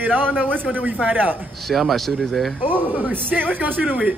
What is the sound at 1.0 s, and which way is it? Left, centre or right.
Speech, right.